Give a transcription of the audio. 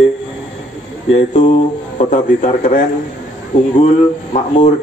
yaitu Kota Blitar keren, unggul, makmur.